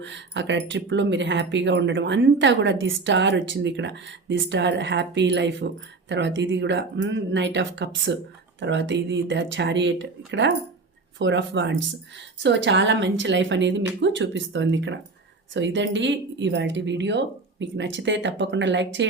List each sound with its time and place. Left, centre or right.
0.0 s speech: right